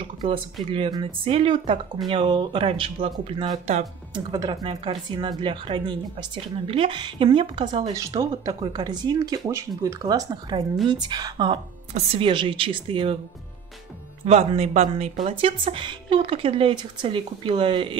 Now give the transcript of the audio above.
Купила с определенной целью, так как у меня раньше была куплена та квадратная корзина для хранения постиранного белья, и мне показалось, что вот такой корзинке очень будет классно хранить свежие чистые ванные, банные полотенца. И вот как я для этих целей купила.